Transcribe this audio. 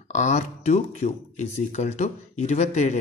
R2 cube is equal to 27.